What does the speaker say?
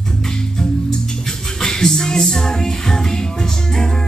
You say you're sorry, honey, but you never.